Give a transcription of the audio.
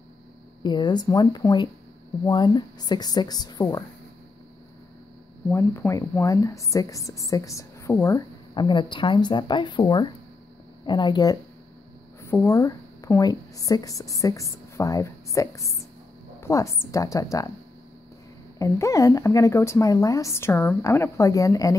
Is 1.1664. 1.1664. I'm going to times that by 4, and I get 4.6656 plus dot, dot, dot. And then I'm going to go to my last term. I'm going to plug in n